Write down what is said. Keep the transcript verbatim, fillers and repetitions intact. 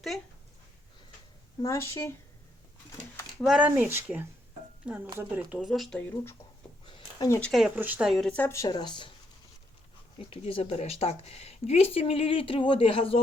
Наші варенички. На, ну, забери того зошита і ручку. А ні, чекай, я прочитаю рецепт ще раз. І тоді забереш. Так, двісті мілілітрів води газованої.